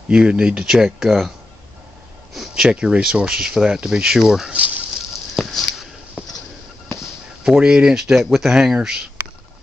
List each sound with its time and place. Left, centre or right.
0.1 s speech: centre
2.5 s speech: centre
4.5 s speech: right
5.3 s a sound: centre
6.2 s a sound: centre
7.4 s speech: centre